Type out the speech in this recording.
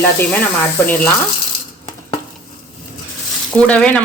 எல்லாத்தையுமே நம்ம ஆட் பண்ணிடலாம். கூடவே நம்ம